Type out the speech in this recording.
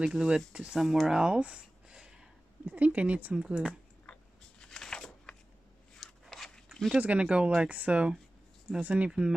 Glue it to somewhere else. I think I need some glue. I'm just gonna go like so. Doesn't even